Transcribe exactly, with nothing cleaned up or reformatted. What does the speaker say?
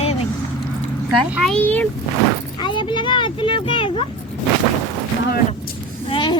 काय? आई, आई, आपल्या गावाचं नाव काय आहे गं?